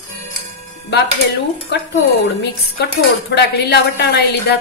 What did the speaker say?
બાફેલું કઠોળ, મિક્સ કઠોળ, થોડાક લીલા વટાણા લીધા.